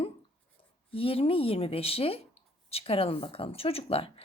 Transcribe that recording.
20 25'i çıkaralım bakalım çocuklar.